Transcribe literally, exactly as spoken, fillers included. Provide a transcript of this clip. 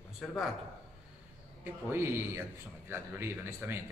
Conservato. E poi, insomma, al di là delle olive, onestamente,